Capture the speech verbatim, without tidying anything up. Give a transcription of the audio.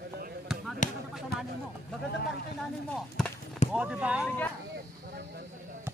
Maganda pa sa nanay mo. Maganda pa rin kay nanay mo. O, di ba?